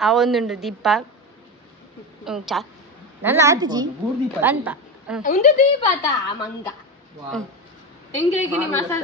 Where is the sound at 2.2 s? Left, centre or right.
Centre.